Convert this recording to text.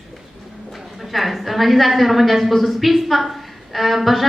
Вибачаюсь, організації громадянського суспільства. Бажаю.